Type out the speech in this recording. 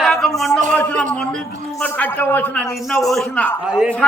మొన్న పోసిన, మొన్నింటి ముంగడు కట్ట పోసిన, నిన్న పోసిన. ఏంటి?